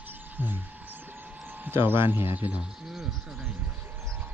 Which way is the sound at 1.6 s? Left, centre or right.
Right.